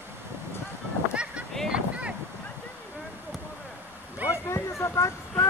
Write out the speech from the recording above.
Jongens, je staat buitenspel.